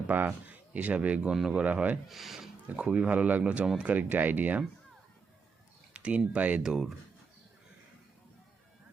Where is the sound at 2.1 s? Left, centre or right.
Centre.